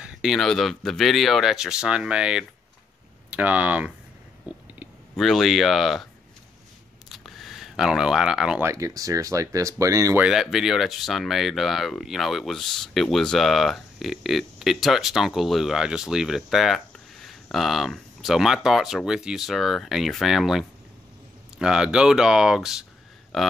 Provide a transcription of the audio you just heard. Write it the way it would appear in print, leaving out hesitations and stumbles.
You know, the video that your son made, really, I don't know. I don't like getting serious like this. But anyway, that video that your son made, you know, it touched Uncle Lou. I just leave it at that. So my thoughts are with you, sir, and your family. Go Dogs.